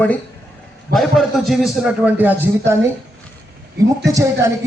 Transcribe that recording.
భయపడుతూ జీవిస్తున్నటువంటి ఆ జీవితాన్ని విముక్తి చేయటానికి.